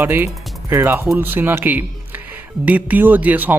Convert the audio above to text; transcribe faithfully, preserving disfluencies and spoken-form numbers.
পারে রাহুল সিনহাকে। দ্বিতীয় যে।